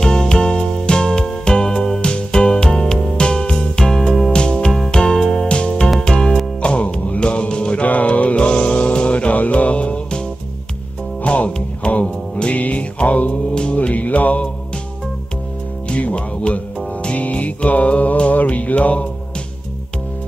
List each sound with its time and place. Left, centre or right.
0.0 s music: centre
11.2 s music: left
15.9 s music: left